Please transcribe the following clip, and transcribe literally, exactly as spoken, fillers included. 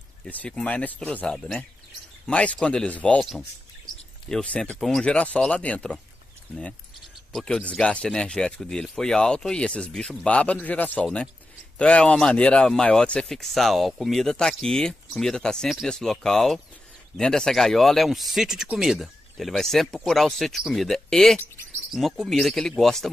Eles ficam mais na extrusada, né? Mas quando eles voltam, eu sempre ponho um girassol lá dentro, ó, né? Porque o desgaste energético dele foi alto e esses bichos babam no girassol, né? Então é uma maneira maior de você fixar, ó. A comida tá aqui, a comida tá sempre nesse local. Dentro dessa gaiola é um sítio de comida. Ele vai sempre procurar o sítio de comida. E uma comida que ele gosta.